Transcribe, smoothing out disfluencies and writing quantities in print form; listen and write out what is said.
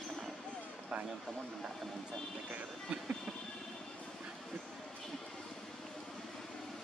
បាទខ្ញុំទៅមុនដាក់ទៅមុនសិន។